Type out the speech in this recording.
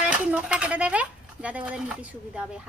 একটু নখটা কেটে দেবে যাতে ওদের নিতে সুবিধা হবে।